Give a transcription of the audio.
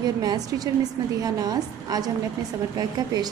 Your maths teacher Miss Madiha Naz. आज हमने अपने समर पैक का पेज।